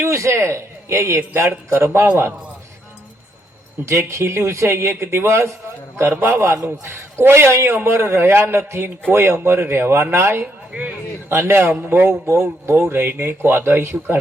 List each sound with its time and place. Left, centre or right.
0.0 s a man's voice: right
3.8 s a man's voice: right
10.7 s a man's voice: right
11.3 s a man's voice: right